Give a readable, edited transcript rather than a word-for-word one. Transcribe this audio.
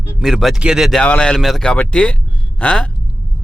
మీరు బతికేదే దేవాలయాల మీద కాబట్టి.